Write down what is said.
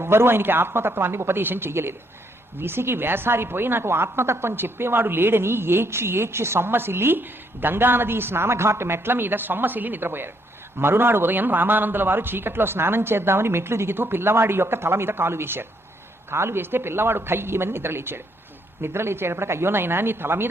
ఎవ్వరూ ఆయనకి ఆత్మతత్వాన్ని ఉపదేశం చెయ్యలేదు. విసిగి వేసారిపోయి నాకు ఆత్మతత్వం చెప్పేవాడు లేడని ఏడ్చి ఏడ్చి సొమ్మసిల్లి గంగానది స్నానఘాట్ మెట్ల మీద సొమ్మసిల్లి నిద్రపోయారు. మరునాడు ఉదయం రామానందుల వారు చీకట్లో స్నానం చేద్దామని మెట్లు దిగుతూ పిల్లవాడి యొక్క తల మీద కాలు వేశారు. కాలు వేస్తే పిల్లవాడు కయ్యమని నిద్రలేచాడు. నిద్రలేచేటప్పటికి అయ్యో నాయనా, నీ తల మీద